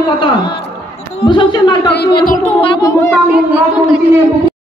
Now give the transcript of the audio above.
Kotor. Bwswk se naithok chini hukumu mukumu tangmung lobmung chini.